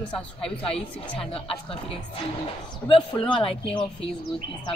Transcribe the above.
Subscribe to our YouTube channel at Confidence TV. Wobɛ follow na like me on Facebook, Instagram.